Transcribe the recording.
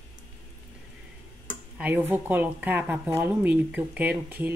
Aí eu vou colocar papel alumínio, porque eu quero que